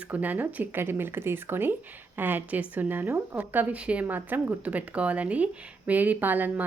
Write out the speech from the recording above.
తీసుకున్నాను. చిక్కటి మిల్క్ తీసుకొని యాడ్ చేస్తున్నాను. ఒక్క విషయం మాత్రం గుర్తుపెట్టుకోవాలండి, వేడి పాలను.